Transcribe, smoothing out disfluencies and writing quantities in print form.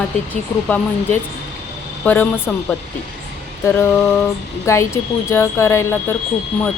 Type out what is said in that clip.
मातेची कृपा म्हणजेच परमसंपत्ती. तर गाईची पूजा करायला तर खूप महत्त्व.